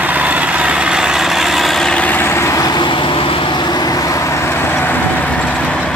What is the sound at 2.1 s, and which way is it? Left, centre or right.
Vehicle, left.